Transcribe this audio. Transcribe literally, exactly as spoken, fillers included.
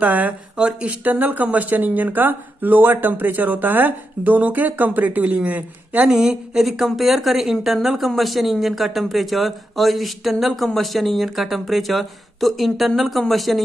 है और external combustion engine का लोअर टेम्परेचर होता है दोनों के कंपैरेटिवली में। यानी यदि कंपेयर करें internal combustion engine का टेम्परेचर और external combustion engine का टेम्परेचर, तो इंटरनल कंबशन।